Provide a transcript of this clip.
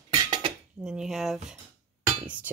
And then you have these two.